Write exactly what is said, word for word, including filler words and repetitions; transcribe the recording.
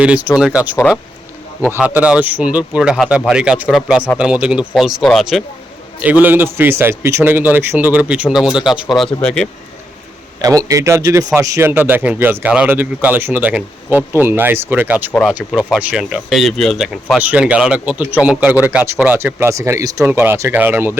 স্টোনের কাজ করা এবং হাতাটা আরো সুন্দর, পুরোটা হাতা ভারী কাজ করা, প্লাস হাতার মধ্যে কিন্তু ফলস করা আছে। এগুলো কিন্তু ফ্রি সাইজ। পিছনে কিন্তু অনেক সুন্দর করে পিছনটার মধ্যে কাজ করা আছে ব্যাকে। এবং এটার যদি ফার্সিয়ানটা দেখেন ভিউয়ার্স, গালাটা যদি একটু কালেকশনটা দেখেন, কত নাইস করে কাজ করা আছে পুরো ফার্সিয়ানটা। এই যে ভিউয়ার্স দেখেন, ফার্সিয়ান গালাটা কত চমৎকার করে কাজ করা আছে, প্লাস এখানে স্টোন করা আছে গালাটার মধ্যে।